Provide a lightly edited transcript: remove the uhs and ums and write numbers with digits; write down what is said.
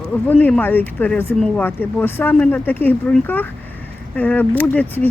Вони мають перезимувати, бо саме на таких бруньках буде цвітіння.